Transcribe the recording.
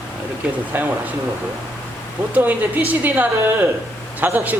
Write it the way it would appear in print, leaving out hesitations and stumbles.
이렇게 해서 사용을 하시는 거고요. 보통 이제 PCD 날을 자석식.